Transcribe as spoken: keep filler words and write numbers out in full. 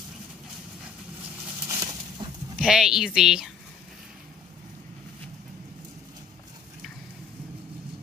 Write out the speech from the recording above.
Okay, easy.